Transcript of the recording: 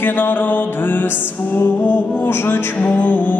Narody służyć Mu.